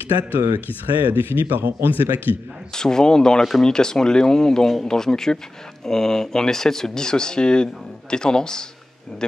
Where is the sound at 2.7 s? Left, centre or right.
Centre.